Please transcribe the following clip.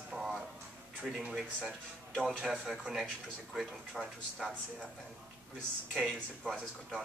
or drilling rigs that don't have a connection to the grid and try to start there. And with scale, the prices go down.